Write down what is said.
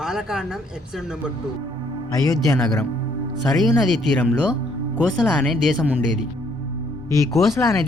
Balakandam episode number 2. Ayodhya నగరం సరయూ నదీ తీరంలో కోసల అనే దేశం ఉండేది. ఈ కోసల అనే